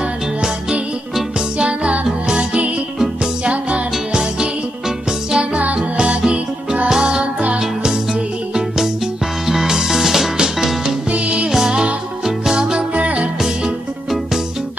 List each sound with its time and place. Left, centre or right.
1.6 s music: right
2.0 s music: centre
3.4 s music: right
3.9 s music: centre
11.1 s music: right
11.5 s music: centre
12.9 s music: right